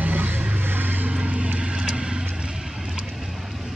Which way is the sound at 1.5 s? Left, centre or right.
Right.